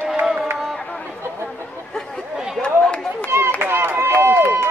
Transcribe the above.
Good job.